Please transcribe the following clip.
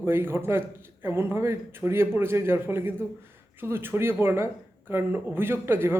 এই ঘটনা এমনভাবে ছড়িয়ে পড়েছে যার ফলে কিন্তু শুধু ছড়িয়ে পড়ে না, কারণ অভিযোগটা যেভাবে।